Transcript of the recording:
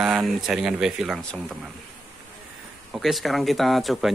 Jaringan WiFi langsung teman. Oke, sekarang kita coba.